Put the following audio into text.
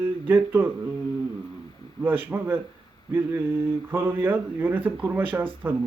Gettolaşma ve bir kolonyal yönetim kurma şansı tanımış.